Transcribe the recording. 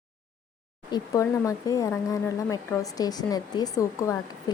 ഇപ്പോൾ നമുക്ക് ഇറങ്ങാനുള്ള മെട്രോ സ്റ്റേഷൻ എത്തി. സൂക്ക് വാഖിഫിൽ.